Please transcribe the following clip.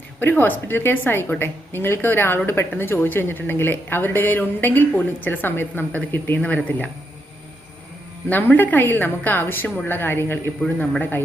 ഒരു hospital case ആയിക്കോട്ടെ, നിങ്ങൾക്ക് ഒരാളോട് പെട്ടെന്ന് ചോദിച്ചു കഴിഞ്ഞിട്ടുണ്ടെങ്കിൽ അവരുടെ കയ്യിൽ ഉണ്ടെങ്കിൽ പോലും ചില സമയത്ത് നമുക്കത് കിട്ടിയെന്ന് വരത്തില്ല. നമ്മുടെ കയ്യിൽ നമുക്ക് ആവശ്യമുള്ള കാര്യങ്ങൾ എപ്പോഴും നമ്മുടെ കയ്യിൽ.